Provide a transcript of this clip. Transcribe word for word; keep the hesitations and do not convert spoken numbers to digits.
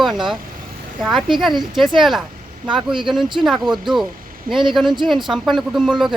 అన్న, హ్యాపీగా రి- చేసేయాలా. నాకు ఇక నుంచి నాకు వద్దు, నేను ఇక నుంచి నేను సంపన్న కుటుంబంలోకి.